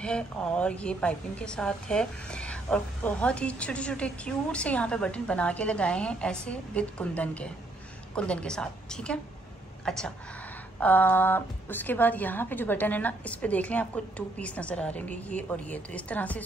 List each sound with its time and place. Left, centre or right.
0.0 s a woman's voice: centre